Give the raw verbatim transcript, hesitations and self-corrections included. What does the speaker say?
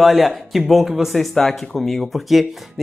Olha, que bom que você está aqui comigo, porque